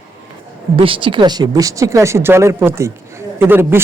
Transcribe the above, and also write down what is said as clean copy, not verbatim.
বৃশ্চিক রাশি। বৃশ্চিক রাশি জলের প্রতীক। এদের।